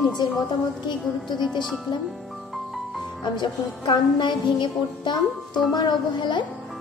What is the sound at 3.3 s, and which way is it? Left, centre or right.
A woman's voice, left.